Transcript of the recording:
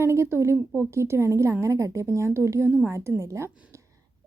വേണമെങ്കിൽ തൊലി പോക്കിയിട്ട് വേണമെങ്കിൽ അങ്ങനെ കട്ട് ചെയ്യാം. അപ്പോൾ ഞാൻ തൊലിയൊന്നും മാറ്റുന്നില്ല.